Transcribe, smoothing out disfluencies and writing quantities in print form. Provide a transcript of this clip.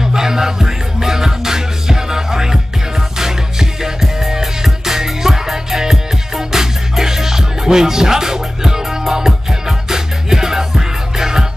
Can I freak? Can I freak? Can I freak? Can I freak? She got ass for days, I got cash for weeks. If she show it, Wait, chop.